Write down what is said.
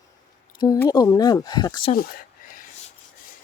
เฮ้ย อมน้ำหักซ้ำ